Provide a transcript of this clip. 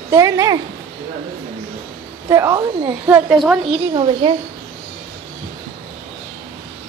They're in there. They're all in there. Look, there's one eating over here.